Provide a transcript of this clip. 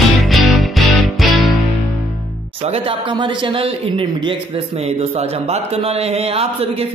स्वागत है आपका हमारे channel Indian media express में। दोस्तों आज हम बात करने वाले हैं आप सभी के।